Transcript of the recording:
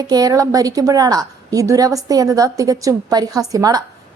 കേരളം ഭരിക്കുമ്പോഴാണ് ഈ ദുരവസ്ഥയെന്നത് തികച്ചും പരിഹാസ്യമാണ്.